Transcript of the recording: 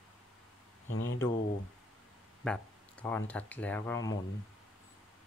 ทีนี้ดู แบบตอนจัดแล้วก็หมุน